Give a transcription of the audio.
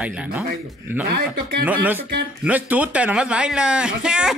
Baila, ¿no? Bailo. No, Nada de tocar, nada de tocar. No es tuta, nomás baila.